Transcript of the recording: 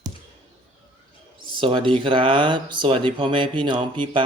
สวัสดีครับ สวัสดีพ่อแม่พี่น้องพี่ป้า